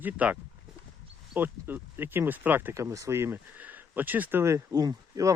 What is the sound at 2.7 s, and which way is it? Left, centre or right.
Speech, right.